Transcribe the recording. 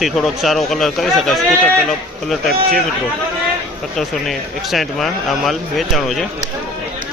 થોડોક સારો કલર કહી શકાય, scooter colour type છે મિત્રો. 1761માં આ માલ વેચાણો છે.